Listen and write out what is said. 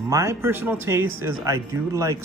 My personal taste is I do like